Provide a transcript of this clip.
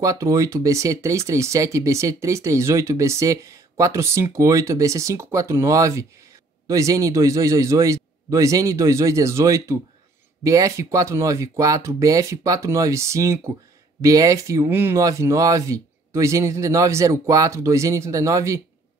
BC337, BC338, BC458, BC549, 2N2222, 2N2218, BF494, BF495, BF199, 2N3904, 2N39.